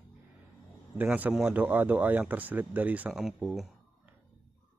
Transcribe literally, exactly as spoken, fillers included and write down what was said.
Dengan semua doa-doa yang terselip dari sang empu.